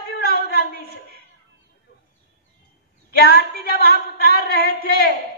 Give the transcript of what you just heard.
राहुल गांधी से कि आरती जब आप उतार रहे थे।